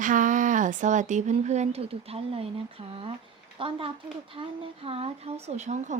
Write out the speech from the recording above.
ค่ะ สวัสดีเพื่อนๆทุกๆท่านเลยนะคะ ต้อนรับทุกๆท่านนะคะ เข้าสู่ช่องของ